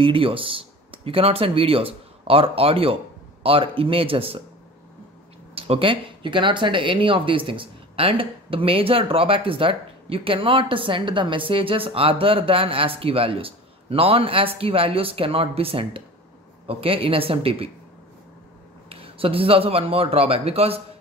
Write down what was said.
Videos. You cannot send videos or audio or images. Okay, you cannot send any of these things. And the major drawback is that you cannot send the messages other than ASCII values. Non-ASCII values cannot be sent, okay, in SMTP. So this is also one more drawback, because